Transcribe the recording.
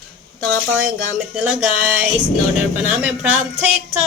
Ito nga pala yung gamit nila, guys. In-order pa namin from TikTok.